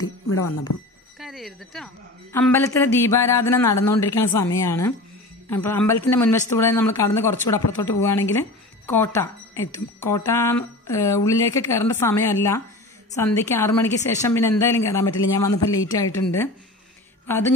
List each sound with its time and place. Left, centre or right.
0.3 s speech: left
1.2 s speech: centre